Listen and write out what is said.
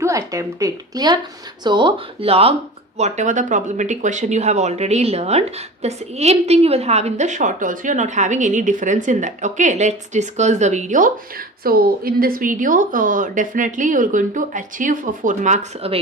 To attempt it. Clear? So long, whatever the problematic question you have already learned, the same thing you will have in the short also. You're not having any difference in that. Okay, let's discuss the video. So in this video, definitely you're going to achieve a 4 marks.